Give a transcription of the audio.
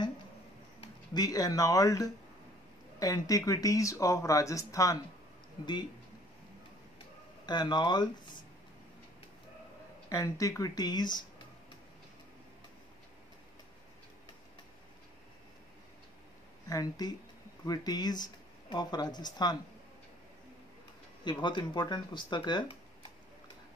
The Annals Antiquities of Rajasthan, the Annals Antiquities of Rajasthan, ये बहुत important पुस्तक है।